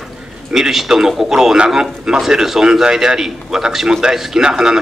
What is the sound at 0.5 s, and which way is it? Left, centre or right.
A man's voice, centre.